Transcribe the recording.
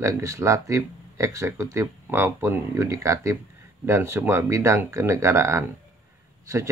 Legislatif, eksekutif maupun yudikatif, dan semua bidang kenegaraan.